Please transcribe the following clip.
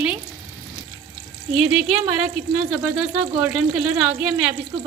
ये देखिए हमारा कितना ज़बरदस्त सा गोल्डन कलर आ गया। मैं अब इसको।